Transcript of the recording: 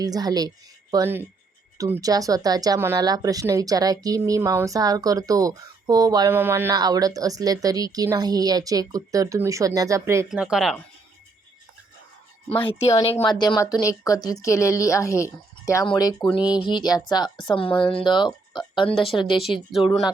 झाले. पण तुमच्या स्वतःच्या मनाला प्रश्न विचारा की मी मांसाहार करतो, हो बाळूमामांना आवडत असले तरी की नाही, याचे उत्तर तुम्ही शोधण्याचा प्रयत्न करा. माहिती अनेक माध्यमातून एकत्रित केलेली आहे. त्यामुळे कुणीही याचा संबंध अंधश्रद्धेशी जोडू नका.